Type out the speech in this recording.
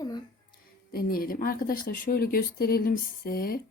Tamam. Deneyelim. Arkadaşlar şöyle gösterelim size.